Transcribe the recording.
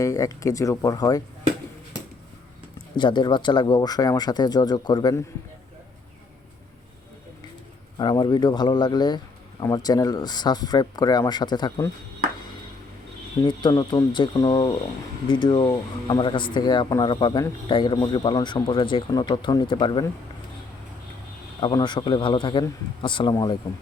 1 কেজির উপর হয়। যাদের বাচ্চা লাগবে অবশ্যই আমার সাথে যোগাযোগ করবেন। আর আমার ভিডিও ভালো লাগলে আমার চ্যানেল সাবস্ক্রাইব করে আমার সাথে থাকুন। নিত্য নতুন যে কোনো ভিডিও আমার কাছ থেকে আপনারা পাবেন। টাইগার মুরগি পালন সম্পর্কে যে কোনো তথ্য নিতে পারবেন। আপনারা সকলে ভালো থাকেন। আসসালামু আলাইকুম।